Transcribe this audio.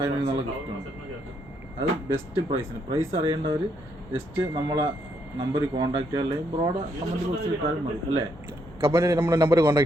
എന്നുള്ള ഗിഫ്റ്റുണ്ട്. അത് ബെസ്റ്റ് പ്രൈസിന്. പ്രൈസ് അറിയേണ്ടവർ ജസ്റ്റ് നമ്മളെ നമ്പറിൽ കോൺടാക്ട് ചെയ്യുക, അല്ലെങ്കിൽ ബ്രോയുടെ കമൻറ്റ് ബോക്സിൽ ഇട്ടാലും മതി, അല്ലേ? കമ്പനി നമ്മുടെ നമ്പർ കോൺടാക്ട്.